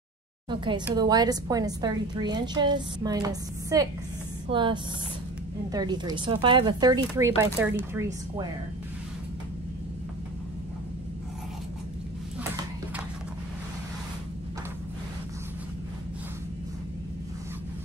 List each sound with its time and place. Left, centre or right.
0.5 s a woman's voice: centre